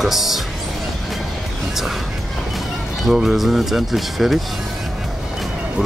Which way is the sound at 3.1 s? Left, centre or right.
Centre.